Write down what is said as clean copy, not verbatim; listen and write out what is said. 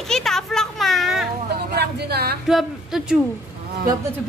Iki tak vlog, Mak. Tunggu pirang dina? 27. 27.